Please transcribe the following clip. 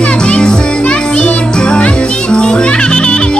Dicen en la calle sobre.